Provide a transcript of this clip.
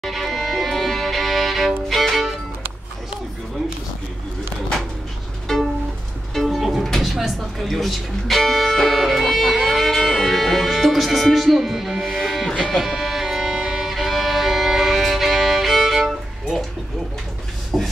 Простые гармонические и вокально-гармонические. Видишь, моя сладкая булочка. Только что смешно было.